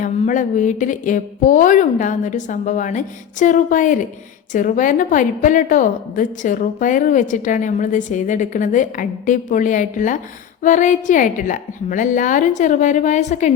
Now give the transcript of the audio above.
നമ്മളെ വീട്ടിൽ എപ്പോഴും ഉണ്ടാകുന്നൊരു സംഭവമാണ് ചെറുപയർ. ചെറുപയറിന്റെ പരിപ്പല്ല കേട്ടോ, ഇത് ചെറുപയർ വെച്ചിട്ടാണ് നമ്മളിത് ചെയ്തെടുക്കുന്നത്. അടിപൊളിയായിട്ടുള്ള വെറൈറ്റി ആയിട്ടുള്ള, നമ്മളെല്ലാവരും ചെറുപയർ പായസമൊക്കെ.